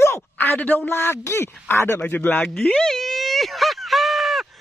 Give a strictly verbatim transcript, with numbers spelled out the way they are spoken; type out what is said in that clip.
Wow, ada daun lagi. Ada lagi lagi.